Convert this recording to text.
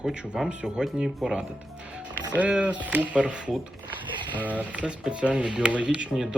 Хочу вам сьогодні порадити. Це суперфуд. Це спеціальні біологічні.